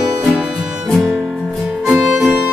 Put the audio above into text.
(no speech)